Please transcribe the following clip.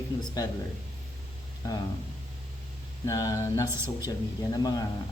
News peddler na nasa social media na mga